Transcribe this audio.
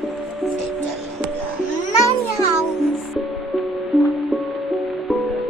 फिर चलेंगे हम नानी हाउस।